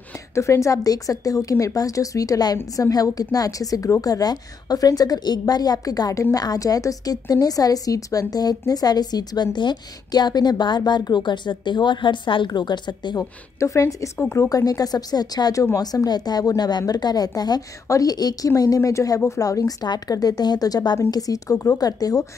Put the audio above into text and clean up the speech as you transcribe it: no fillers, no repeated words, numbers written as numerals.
तो फ्रेंड्स, आप देख सकते हो कि मेरे पास जो स्वीट अलाइसम है वो कितना अच्छे से ग्रो कर रहा है। और फ्रेंड्स, अगर एक बार ये आपके गार्डन में आ जाए तो इसके इतने सारे सीड्स बनते हैं, इतने सारे सीड्स बनते हैं कि आप इन्हें बार बार ग्रो कर सकते हो और हर साल ग्रो कर सकते हो। तो फ्रेंड्स, इसको ग्रो करने का सबसे अच्छा जो मौसम रहता है वो नवंबर का रहता है और ये एक ही महीने में जो है वो फ्लावरिंग स्टार्ट कर देते हैं। तो जब आप इनके सीड्स को ग्रो करते हो।